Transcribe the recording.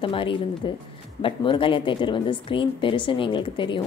மாதிரி இருந்தது. But Murugalaya theatre வந்து ஸ்க்ரீன் பெருசுன்னு எங்களுக்கு தெரியும்.